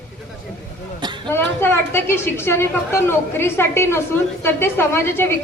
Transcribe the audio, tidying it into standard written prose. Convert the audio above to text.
मला असं वाटतं की शिक्षण हे फक्त नोकरीसाठी नसून तर ते समाजाच्या.